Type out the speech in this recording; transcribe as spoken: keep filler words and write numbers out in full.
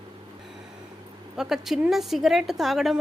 ఒక చిన్న సిగరెట్ తాగడం.